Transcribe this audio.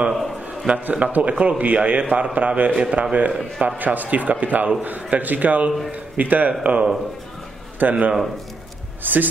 nad tou ekologií, a je právě pár částí v Kapitálu, tak říkal, víte, ten systém